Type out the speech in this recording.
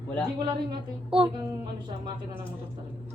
Wala. Hindi, wala rin ate. Oh. Talagang ano siya, makina ng motor talaga.